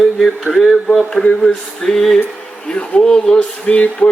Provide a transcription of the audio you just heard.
Мені треба привести, і голос мій.